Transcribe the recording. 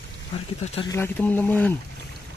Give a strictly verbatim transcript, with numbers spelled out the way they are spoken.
Mari kita cari lagi teman-teman.